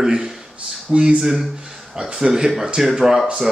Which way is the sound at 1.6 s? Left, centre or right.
Centre.